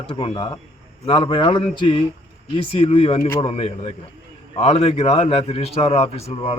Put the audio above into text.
కట్టకుండా 40 ఏళ్ళ నుంచి ఈసీలు ఇవన్నీ కూడా ఉన్నాయి వాళ్ళ దగ్గర లేకపోతే రిజిస్ట్రార్ ఆఫీసులు వాళ్ళ.